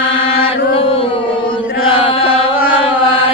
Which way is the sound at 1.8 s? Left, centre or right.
Left.